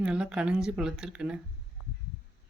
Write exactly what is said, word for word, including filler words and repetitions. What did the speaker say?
நல்லா கனிஞ்சு பழுத்திருக்குன்னு.